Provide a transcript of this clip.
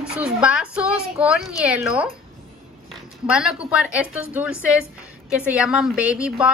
Sus vasos con hielo. Van a ocupar estos dulces que se llaman Baby.